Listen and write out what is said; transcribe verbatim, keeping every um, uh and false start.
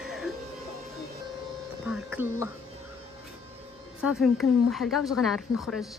تبارك الله. صافي يمكن محال كاع واش غنعرف نخرج.